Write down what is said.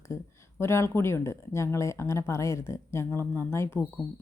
ഒരാൾ കൂടിയുണ്ട്. ഞങ്ങളെ അങ്ങനെ പറയരുത്. ഞങ്ങളും നന്നായി പൂക്കും.